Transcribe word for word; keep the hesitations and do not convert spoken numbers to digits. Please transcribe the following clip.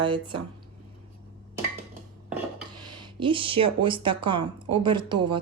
І ще ось така обертова.